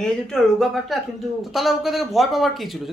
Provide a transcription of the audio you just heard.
মেয়ে দুটো রোগা পাতলা, কিন্তু তো তাহলে ওকে দেখে ভয় পাওয়ার কি ছিল?